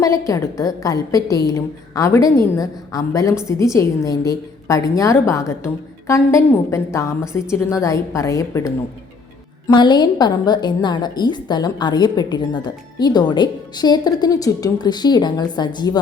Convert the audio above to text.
മലയ്ക്കടുത്ത് കൽപ്പറ്റയിലും അവിടെ നിന്ന് അമ്പലം സ്ഥിതി ചെയ്യുന്നതിന്റെ പടിഞ്ഞാറ് ഭാഗത്തും കണ്ടൻ മൂപ്പൻ താമസിച്ചിരുന്നതായി പറയപ്പെടുന്നു. മലയൻ പറമ്പ് എന്നാണ് ഈ സ്ഥലം അറിയപ്പെട്ടിരുന്നത്. ഇതോടെ ക്ഷേത്രത്തിനു ചുറ്റും കൃഷിയിടങ്ങൾ സജീവമായി.